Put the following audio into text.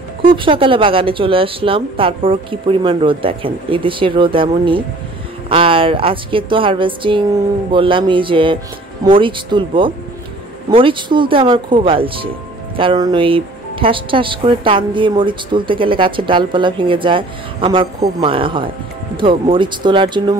খুব সকালে বাগানে চলে আসলাম, তারপরও কি পরিমাণ রোদ দেখেন, এদেশের রোদ এমনই। আর আজকে তো হারভেস্টিং বললামই যে মরিচ তুলবো। মরিচ তুলতে আমার খুব আলসে, কারণ ওই ঠাস ঠাস করে টান দিয়ে মরিচ তুলতে গেলে গাছের ডালপালা ভেঙে যায়, আমার খুব মায়া হয়। মরিচ তোলার জন্য।